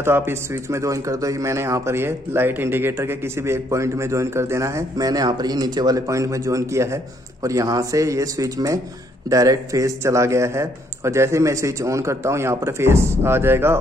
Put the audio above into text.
तो आप इस स्विच में ज्वाइन कर दो। मैंने यहाँ पर ये लाइट इंडिकेटर के किसी भी एक पॉइंट में ज्वाइन कर देना है। मैंने यहाँ पर ये नीचे वाले पॉइंट में ज्वाइन किया है और यहाँ से ये स्विच में डायरेक्ट फेस चला गया है। और जैसे ही मैं स्विच ऑन करता हूँ यहाँ पर फेस आ जाएगा।